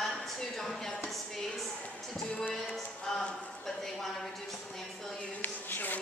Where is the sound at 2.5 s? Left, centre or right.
Centre.